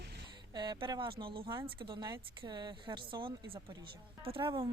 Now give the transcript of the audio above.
Переважно Луганськ, Донецьк, Херсон і Запоріжжя. Потреба в